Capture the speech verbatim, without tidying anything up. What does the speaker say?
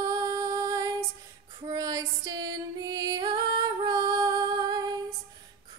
Christ in me arise.